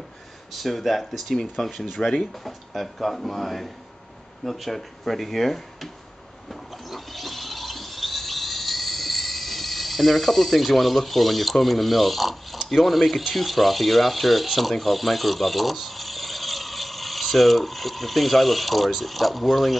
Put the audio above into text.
So that the steaming function's ready. I've got my milk jug ready here. And there are a couple of things you want to look for when you're foaming the milk. You don't want to make it too frothy. You're after something called microbubbles. So the things I look for is that whirling.